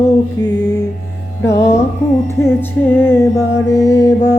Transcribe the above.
কি ডাক উঠেছে বারে।